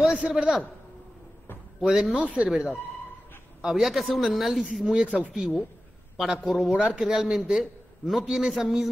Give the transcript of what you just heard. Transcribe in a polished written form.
Puede ser verdad, puede no ser verdad. Habría que hacer un análisis muy exhaustivo para corroborar que realmente no tiene esa misma.